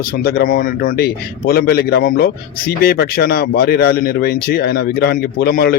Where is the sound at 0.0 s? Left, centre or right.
Left.